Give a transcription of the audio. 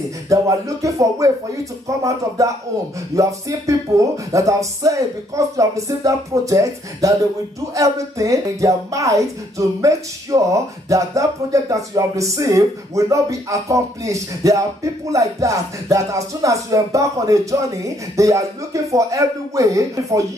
That were looking for a way for you to come out of that home. You have seen people that have said because you have received that project that they will do everything in their might to make sure that that project that you have received will not be accomplished. There are people like that, that as soon as you embark on a journey, they are looking for every way for you.